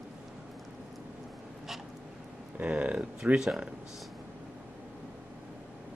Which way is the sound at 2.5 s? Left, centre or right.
Right.